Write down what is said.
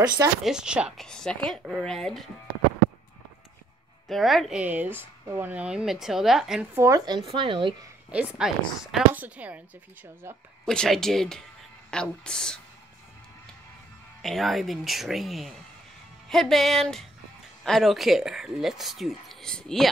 First up is Chuck. Second, Red. Third is the one and only Matilda. And fourth and finally is Ice. And also Terrence if he shows up. Which I did out. And I've been training. Headband. I don't care. Let's do this. Yeah.